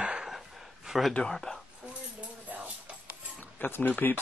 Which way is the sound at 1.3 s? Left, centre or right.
Centre.